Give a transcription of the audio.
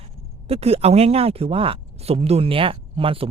ก็คือเอาง่ายๆ คือว่าสมดุลเนี้ยมันสม